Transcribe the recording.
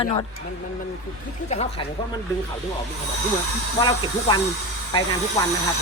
น็อต มันคือจะเข้าขันเพราะมันดึงเข่าดึงออกดึงเข่าออกคือเหมือนว่าเราเก็บทุกวันไปงานทุกวันนะครับ